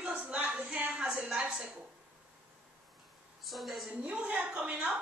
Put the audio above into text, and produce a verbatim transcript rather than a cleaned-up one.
Because the hair has a life cycle. So there's a new hair coming up.